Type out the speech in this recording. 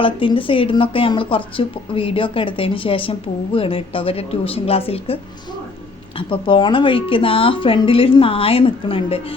കുളത്തിന്റെ സൈഡിൽ നിന്നൊക്കെ നമ്മൾ കുറച്ച് വീഡിയോ ഒക്കെ എടുത്തതിന് ശേഷം പോവുകയാണ് കേട്ടോ അവരുടെ ട്യൂഷൻ ക്ലാസ്സിലേക്ക്. അപ്പോൾ പോണ വഴിക്ക് ആ ഫ്രണ്ടിലൊരു നായ നിൽക്കുന്നുണ്ട്.